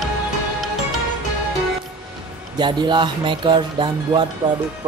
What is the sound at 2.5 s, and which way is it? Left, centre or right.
Speech, centre.